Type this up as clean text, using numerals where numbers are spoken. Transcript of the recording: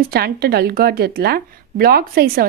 Standard அல்காரிதத்தில் black சைஸை.